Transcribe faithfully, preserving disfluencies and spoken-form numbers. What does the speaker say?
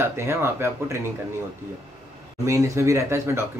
जाते हैं, वहाँ पे आपको ट्रेनिंग करनी होती है। मेन इसमें भी रहता है, इसमें डॉक्यूमेंट।